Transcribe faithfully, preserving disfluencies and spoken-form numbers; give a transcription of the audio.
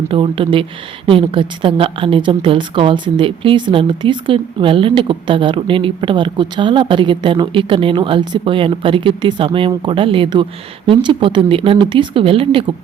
అంటూ ఉంటుంది. నేను ఖచ్చితంగా ఆ నిజం తెలుసుకోవాల్సిందే. ప్లీజ్ నన్ను తీసుకు వెళ్ళండి గుప్తా గారు. నేను ఇప్పటి వరకు చాలా పరిగెత్తాను. ఇక నేను అలసిపోయాను. పరిగెత్తి సమయం కూడా లేదు, మించిపోతుంది. నన్ను తీసుకు వెళ్ళండి గుప్తా.